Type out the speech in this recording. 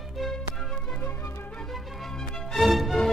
(no speech)